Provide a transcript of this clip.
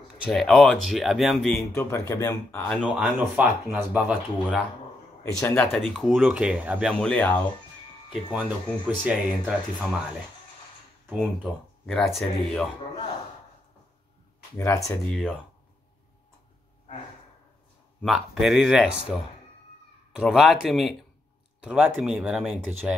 Cioè, oggi abbiamo vinto perché hanno fatto una sbavatura e ci è andata di culo che abbiamo Leao che quando comunque sia entra ti fa male. Punto. Grazie a Dio. Grazie a Dio. Ma per il resto, trovatemi veramente, cioè,